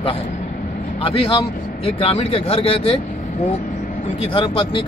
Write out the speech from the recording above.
है। अभी हम एक ग्रामीण के घर गए थे, वो उनकी धर्मपत्नी।